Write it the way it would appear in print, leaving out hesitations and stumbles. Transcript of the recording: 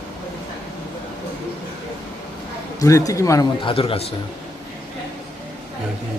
눈에 띄기만 하면 다 들어갔어요. 여기.